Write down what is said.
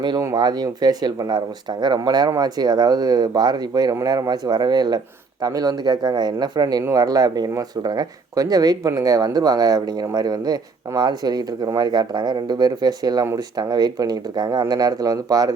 தமிழும் ஆதியும் ஃபேஷியல் பண்ண ஆரம்பிச்சிட்டாங்க. ரொம்ப நேரமாச்சு, அதாவது பாரதி போய் ரொம்ப நேரமாச்சு, வரவே இல்லை. தமிழ் வந்து கேட்காங்க, என்ன ஃப்ரெண்ட் இன்னும் வரல அப்படிங்கிற மாதிரி சொல்கிறாங்க. கொஞ்சம் வெயிட் பண்ணுங்கள், வந்துடுவாங்க அப்படிங்கிற மாதிரி வந்து நம்ம ஆதி சொல்லிக்கிட்டு இருக்கிற மாதிரி காட்டுறாங்க. ரெண்டு பேரும் ஃபேஷியல்லாம் முடிச்சிட்டாங்க, வெயிட் பண்ணிக்கிட்டு இருக்காங்க. அந்த நேரத்தில் வந்து பாரதி.